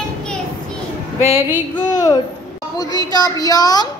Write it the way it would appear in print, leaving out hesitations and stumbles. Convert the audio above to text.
Very good. Opposite of young?